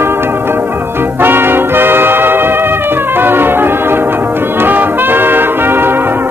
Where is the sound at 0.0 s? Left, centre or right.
Right.